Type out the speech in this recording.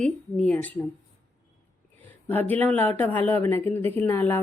নিয়ে আসলাম। ভাবছিলাম লাউটা ভালো হবে না, কিন্তু দেখি না, লাউ।